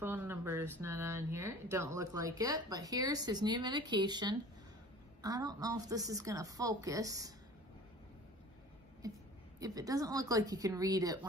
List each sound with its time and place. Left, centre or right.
0.0 s speech: centre
9.0 s speech: centre